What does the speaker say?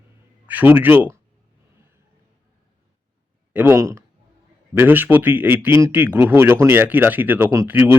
সূর্য এবং বৃহস্পতি এই তিনটি গ্রহ যখনই একই রাশিতে তখন ত্রিগ্রহী।